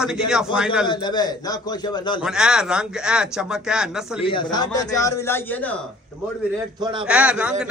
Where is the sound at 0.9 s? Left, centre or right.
Centre.